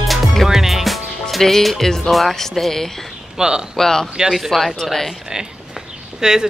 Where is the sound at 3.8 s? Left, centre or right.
Centre.